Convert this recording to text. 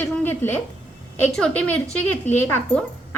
चिरून घेतलेत. एक छोटी मिरची घेतली आहे कापून.